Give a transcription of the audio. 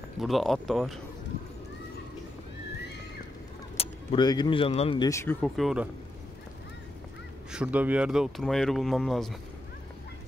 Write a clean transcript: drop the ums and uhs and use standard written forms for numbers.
Burada at da var. Buraya girmeyeceğim lan. Leş gibi kokuyor ora. Şurada bir yerde oturma yeri bulmam lazım.